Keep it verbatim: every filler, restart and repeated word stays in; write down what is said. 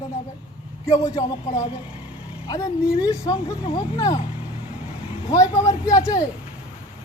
হবে, কেউ বলছে অমুক করা হবে। আরে নিবিড় সংশোধন হোক না, ভয় পাওয়ার কি আছে?